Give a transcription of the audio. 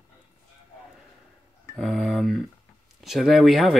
So there we have